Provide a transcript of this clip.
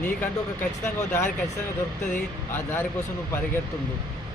నీకంటూ ఒక ఖచ్చితంగా ఒక దారి ఖచ్చితంగా దొరుకుతుంది. ఆ దారి కోసం నువ్వు పరిగెడుతుండు.